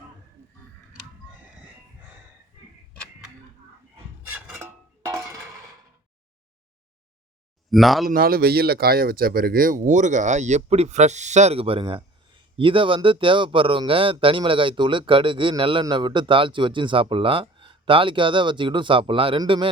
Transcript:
4 நாள் வெயிலில் காய வச்ச பிறகு ஊறுகாய் எப்படி ஃப்ரெஷ்ஷாக இருக்குது பாருங்கள். இதை வந்து தேவைப்படுறவங்க தனி மிளகாய் தூள், கடுகு, நல்லெண்ணெய் விட்டு தாளித்து வச்சுன்னு சாப்பிட்லாம். தாளிக்காத வச்சுக்கிட்டும் சாப்பிட்லாம். ரெண்டுமே.